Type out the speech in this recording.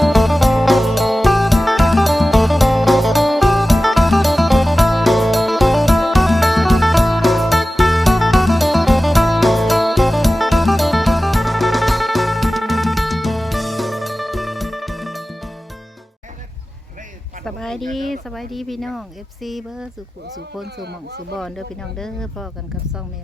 สบายดี สบายดีพี่น้อง FC เบิดสู่ผู้สู่คนสู่หม่องสู่บ่อนเด้อพี่น้องเด้อ พ้อกันกับช่องแม่